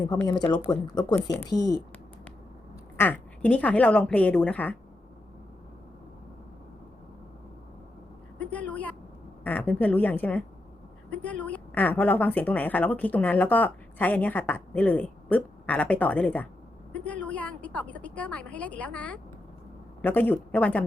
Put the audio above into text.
เพราะไม่งั้นมันจะรบกวนเสียงที่ อ่ะ ทีนี้ค่ะให้เราลอง play ดูนะคะ เพื่อนๆรู้ยัง เพื่อนๆรู้ยังใช่ไหม เพื่อนๆรู้ยัง พอเราฟังเสียงตรงไหนค่ะ เราก็คลิกตรงนั้น แล้วก็ใช้อันนี้ค่ะ ตัดได้เลยปุ๊บ เราไปต่อได้เลยจ้ะ เพื่อนๆรู้ยัง TikTok มีสติกเกอร์ใหม่มาให้เล่นอีกแล้วนะ แล้วก็หยุดแม่วันจำ